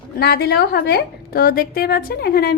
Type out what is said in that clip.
না দিলেও হবে। তো দেখতেই পাচ্ছেন এখানে আমি